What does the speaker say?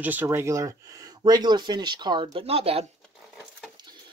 Just a regular finished card, but not bad.